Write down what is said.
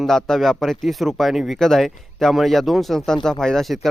आता व्यापारी 30 रुपयांनी विकत आहे. त्यामुळे या दोन संस्थांचा फायदा शेतकऱ्यांना.